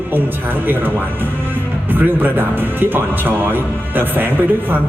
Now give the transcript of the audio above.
องค์ช้างเอราวัณ เครื่องประดับที่อ่อนช้อย แต่แฝงไปด้วยความ